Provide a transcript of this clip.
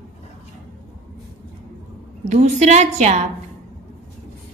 दूसरा चाप।